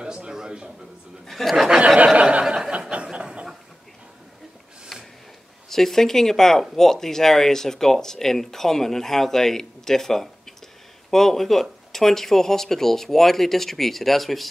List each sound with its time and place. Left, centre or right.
0.0 s a sound: centre
1.2 s speech: centre
2.0 s a sound: centre
2.4 s chuckle: centre
2.7 s chuckle: right
5.7 s speech: centre